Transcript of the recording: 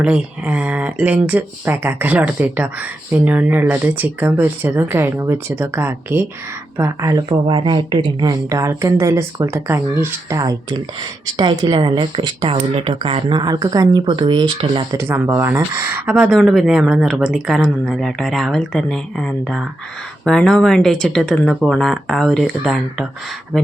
നമ്മളെ ലഞ്ച് പാക്കാക്കൽ കേട്ടോ. പിന്നുള്ളത് ചിക്കൻ പൊരിച്ചതും കിഴങ്ങ് പൊരിച്ചതൊക്കെ ആക്കി. അപ്പോൾ ആൾ പോകാനായിട്ട് ഒരുങ്ങുന്നുണ്ട്. ആൾക്ക് എന്തായാലും സ്കൂളത്തെ കഞ്ഞി ഇഷ്ടമായിട്ടില്ല, നല്ല ഇഷ്ടമാവില്ല കേട്ടോ. കാരണം ആൾക്ക് കഞ്ഞി പൊതുവേ ഇഷ്ടമില്ലാത്തൊരു സംഭവമാണ്. അപ്പോൾ അതുകൊണ്ട് പിന്നെ നമ്മൾ നിർബന്ധിക്കാനൊന്നും നിന്നില്ല കേട്ടോ. രാവിലെ തന്നെ എന്താ വേണോ വേണ്ടേ വെച്ചിട്ട് തിന്ന് പോണ ആ ഒരു ഇതാണ് കേട്ടോ. അപ്പം.